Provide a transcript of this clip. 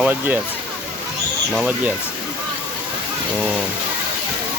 Молодець. Молодець. О.